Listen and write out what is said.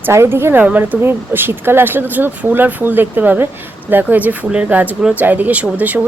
চারিদিকে না, মানে তুমি শীতকালে আসলে তো শুধু ফুল আর ফুল দেখতে পাবে। দেখো এই যে ফুলের গাছগুলো চারিদিকে সবুজে সবুজ।